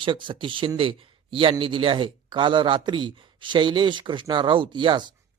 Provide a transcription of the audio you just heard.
सतीश शिंदे यांनी दिले आहे. काल रात्री शैलेश कृष्णा राऊत यास.